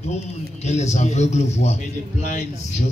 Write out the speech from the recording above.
Que les aveugles voient. May the blind Je